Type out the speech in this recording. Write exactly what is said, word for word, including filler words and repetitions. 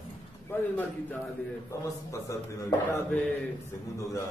בוא נלמד כיתה א', Vamos a pasar primer grado, segundo grado.